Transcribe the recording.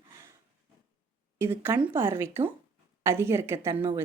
இது கண் பார்வைக்கும் அதிகரிக்க தன்மை.